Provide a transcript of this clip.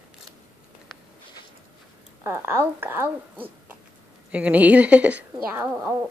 I'll eat. You're going to eat it? Yeah, I'll.